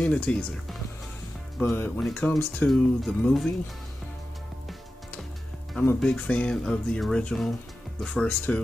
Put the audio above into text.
The teaser. But when it comes to the movie, I'm a big fan of the original, the first two.